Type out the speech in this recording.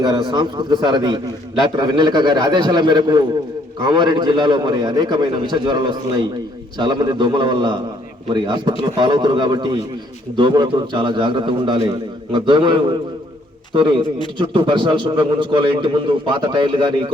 గారు సాంస్కృతిక సారథి డాక్టర్ వెన్నెలక గారి ఆదేశాల మేరకు కామారెడ్డి జిల్లాలో మరి అనేకమైన విష జ్వరాలు వస్తున్నాయి. చాలా మంది దోమల వల్ల మరి ఆసుపత్రులు పాలవుతారు కాబట్టి దోమలతో చాలా జాగ్రత్తగా ఉండాలి. మరి దోమలతో ఇంటి చుట్టూ పరిసరాలు శుభ్రంగా ఉంచుకోవాలి. ఇంటి ముందు పాత టైర్లు కానీ.